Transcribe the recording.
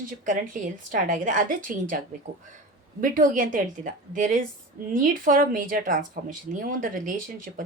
Currently ಎಲ್ಲಿ stand ಆಗಿದೆ, ಅದೇ ಚೇಂಜ್ ಆಗಬೇಕು. ಬಿಟ್ಟು ಹೋಗಿ ಅಂತ ಹೇಳ್ತಿಲ್ಲ. There is need for a major transformation. ನೀವು ಒಂದು ರಿಲೇಷನ್ಶಿಪ್ಪಲ್ಲಿ.